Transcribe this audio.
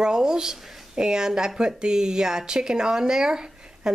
Rolls, and I put the chicken on there. And